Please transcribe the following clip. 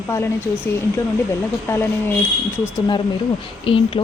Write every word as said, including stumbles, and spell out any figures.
చంపాలని చూసి ఇంట్లో నుండి వెళ్ళగొట్టాలని చూస్తున్నారు మీరు. ఈ ఇంట్లో.